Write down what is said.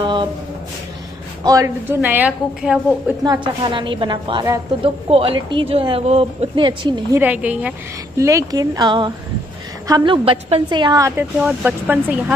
और जो नया कुक है वो इतना अच्छा खाना नहीं बना पा रहा है, तो क्वालिटी जो है वो उतनी अच्छी नहीं रह गई है। लेकिन हम लोग बचपन से यहाँ आते थे और बचपन से यहाँ।